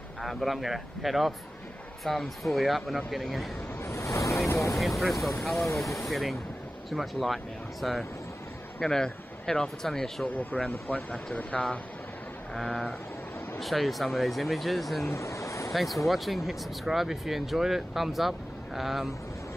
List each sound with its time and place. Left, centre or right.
0.2 s speech: centre
3.8 s vehicle: left
4.7 s speech: centre
8.8 s speech: centre
10.2 s speech: left
11.5 s speech: centre
15.0 s vehicle: left
15.7 s speech: centre